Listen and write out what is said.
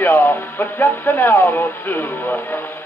For just an hour or two.